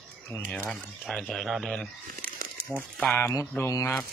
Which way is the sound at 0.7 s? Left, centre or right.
Centre.